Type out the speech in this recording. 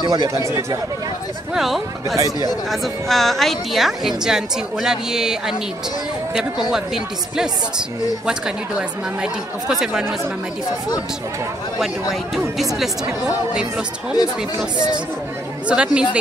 Byatandise bitya? Well, The idea. As of idea ejja nti olabye a need. There are people who have been displaced. What can you do as Mama D? Of course, everyone knows Mama D for food. What do I do? Displaced people, they've lost homes, they've lost. So that means they